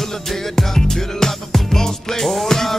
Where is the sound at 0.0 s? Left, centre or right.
Centre.